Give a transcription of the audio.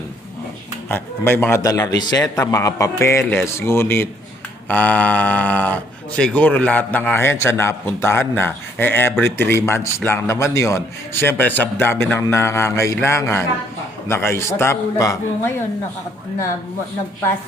May mga dalang reseta, mga papeles, ngunit siguro lahat ng ahensya napuntahan na. Eh, every 3 months lang naman yon. Siyempre, sa dami ng nangangailangan, naka-stop pa. Katulad po ngayon, nag-pass.